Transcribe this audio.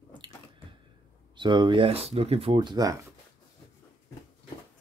So yes, looking forward to that.